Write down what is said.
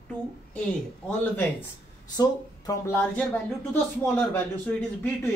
To A always. So from larger value to the smaller value, so it is B to A.